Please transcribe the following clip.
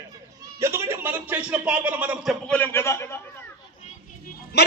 ఎందుకంటే మనం చేసిన పాపాలు మనం చెప్పుకోలేం కదా. మరి.